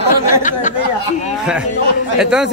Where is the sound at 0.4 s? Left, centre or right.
Left.